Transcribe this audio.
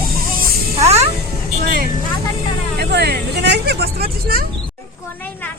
হ্যাঁ, এখানে আসবি, বসতে পারছিস না? কোনায়।